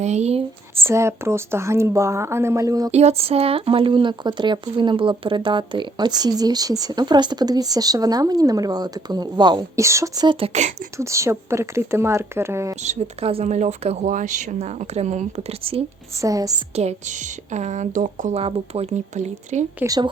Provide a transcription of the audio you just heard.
Неї. Це просто ганьба, а не малюнок. І оце малюнок, котрий я повинна була передати оцій дівчинці. Ну просто подивіться, що вона мені намалювала, типу, ну вау. І що це таке? Тут, щоб перекрити маркери, швидка замальовка гуашю на окремому папірці. Це скетч до колабу по одній палітрі. Якщо ви